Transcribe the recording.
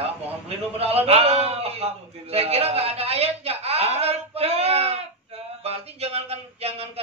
Mohon berlindung pada Allah dulu. Gitu. Saya kira nggak ada ayatnya, ada rupanya. Berarti jangankan.